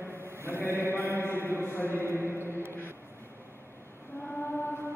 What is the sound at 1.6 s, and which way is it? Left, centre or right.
Speech, left.